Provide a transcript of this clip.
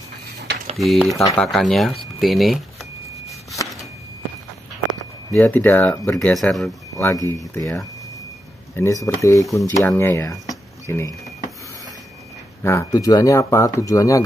Ditatakannya seperti ini, dia tidak bergeser lagi gitu ya. Ini seperti kunciannya ya, sini. Nah, tujuannya apa? Tujuannya